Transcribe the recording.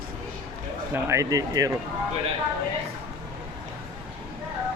Ng ID Aero.